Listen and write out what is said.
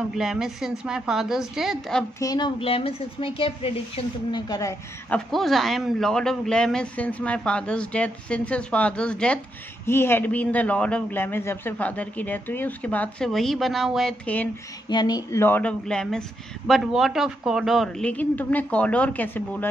Glamis since my father's death. अब then of Glamis, इसमें क्या प्रेडिक्शन तुमने करा है? Of course I am Lord of Glamis since my father's death. Since his father's death he had been the Lord of Glamis. जब से father की death हुई उसके बाद से वही बना हुआ है then, यानी Lord of Glamis. But what of Cawdor? लेकिन तुमने कॉडोर कैसे बोला?